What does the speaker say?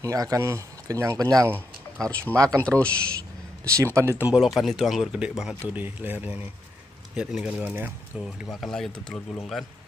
Ini akan kenyang-kenyang, harus makan terus. Disimpan di tembolokan itu anggur gede banget tuh di lehernya nih. Lihat ini kan kawan ya. Tuh dimakan lagi tuh telur gulung kan.